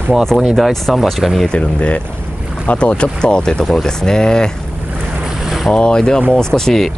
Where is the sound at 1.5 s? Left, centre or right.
Centre.